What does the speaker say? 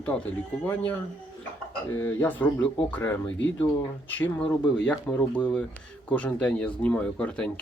Результати лікування я зроблю окреме відео, чим ми робили, як ми робили. Кожен день я знімаю коротенькі.